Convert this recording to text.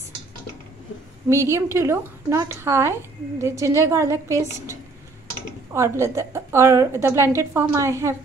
Medium to low, not high. The ginger garlic paste or the blended form I have.